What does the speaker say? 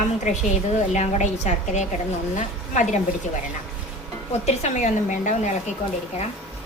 Crush ചെയ്തതും എല്ലാം കൂടെ ഈ ശർക്കരയെ കിടന്നൊന്ന് മധുരം പിടിച്ച് വരണം. ഒത്തിരി സമയമൊന്നും വേണ്ട, ഒന്ന് ഇളക്കിക്കൊണ്ടിരിക്കണം.